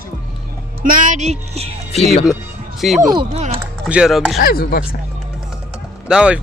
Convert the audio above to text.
Magic. Feeble. Feeble. Dobra. Gdzie robisz? Ej, zobacz. Dawaj.